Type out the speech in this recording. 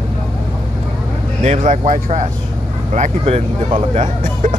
Names like white trash. Black people didn't develop that.